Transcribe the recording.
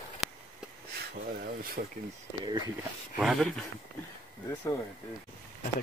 Oh, that was fucking scary. What happened? This one, dude.